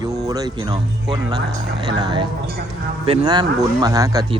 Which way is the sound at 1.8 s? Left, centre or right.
Centre.